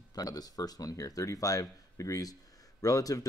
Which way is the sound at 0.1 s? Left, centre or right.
Left.